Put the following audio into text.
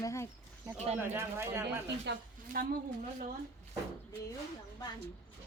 ไม่ให้ แม่แตน กินกับตำมะฮุงร้อน เดี๋ยวหลังบ้าน